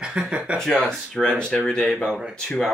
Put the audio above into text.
Just drenched every day, about 2 hours.